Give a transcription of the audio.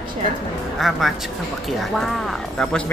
Ah, matcha macchiato. Wow. Tapos.